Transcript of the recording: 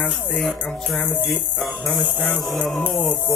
State. I'm trying to get 100,000 or more.